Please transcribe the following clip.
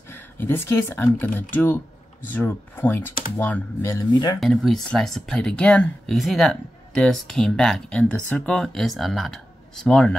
In this case, I'm gonna do 0.1 millimeter, and if we slice the plate again, you can see that this came back and the circle is a lot smaller now.